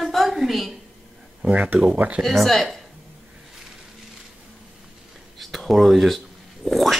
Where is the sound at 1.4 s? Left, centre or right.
Right.